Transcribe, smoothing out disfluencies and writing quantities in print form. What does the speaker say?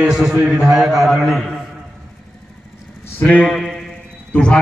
यशस्वी विधायक आदरणीय श्री तूफान।